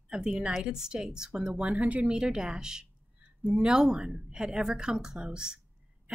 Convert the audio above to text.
Of the United States won the 100-meter dash. No one had ever come close.